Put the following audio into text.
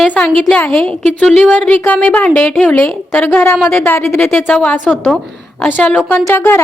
सांगितले आहे की चुलीवर रिकामे भांडे ठेवले तर घरामध्ये दारिद्र्यतेचा वास होतो. अशा लोकांच्या घरात.